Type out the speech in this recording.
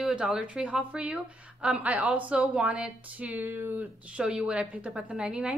A Dollar Tree haul for you. I also wanted to show you what I picked up at the 99